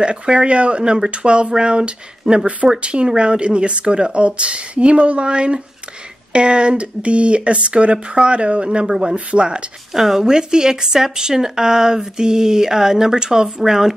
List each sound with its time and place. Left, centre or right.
0.0 s speech: right
8.6 s speech: centre
9.1 s speech: right
9.9 s speech: centre